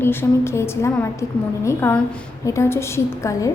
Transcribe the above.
Dish আমি খেয়েছিলাম আমার ঠিক মনে নেই, কারণ এটা হচ্ছে শীতকালের।